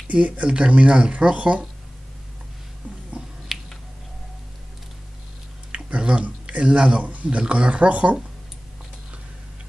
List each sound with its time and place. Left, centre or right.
0.1 s speech: right
3.5 s finger snapping: centre
5.7 s a sound: right
6.6 s speech: centre